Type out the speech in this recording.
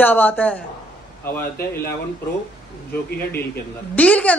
क्या बात है। अब आते हैं 11 प्रो जो कि है डील के अंदर। डील के।